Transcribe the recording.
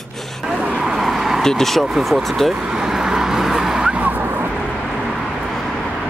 Did the shopping for today.